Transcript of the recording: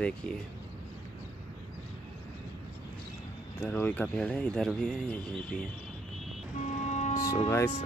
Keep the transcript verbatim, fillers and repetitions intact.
देखिए तरोई का पेड़ है, इधर भी है, ये भी है। So guys.